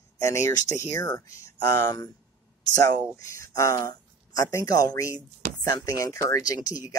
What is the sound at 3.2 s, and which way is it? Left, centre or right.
Speech, left.